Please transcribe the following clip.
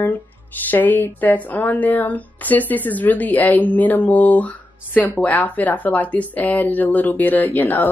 Shape that's on them. Since this is really a minimal, simple outfit, I feel like this added a little bit of, you know,